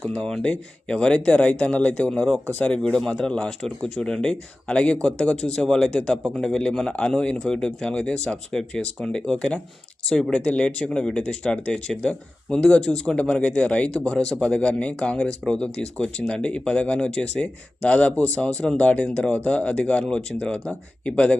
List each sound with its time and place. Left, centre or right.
0.0 s speech: centre
2.0 s speech: centre
13.6 s speech: left
17.8 s speech: left